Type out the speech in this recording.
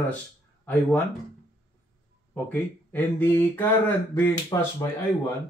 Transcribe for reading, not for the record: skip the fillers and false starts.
As I1. Okay, and the current being passed by I1